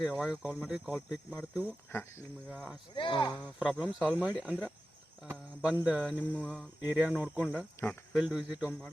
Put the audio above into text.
ಯಾವಾಗ ಕಾಲ್ ಮಾಡಿ, ಕಾಲ್ ಪಿಕ್ ಮಾಡ್ತೀವಿ. ನಿಮ್ಗೆ ಪ್ರಾಬ್ಲಮ್ ಸಾಲ್ವ್ ಮಾಡಿ, ಅಂದ್ರೆ ಬಂದು ನಿಮ್ಮ ಏರಿಯಾ ನೋಡ್ಕೊಂಡು ಫೀಲ್ಡ್ ವಿಸಿಟ್ ಒಮ್ಮೆ.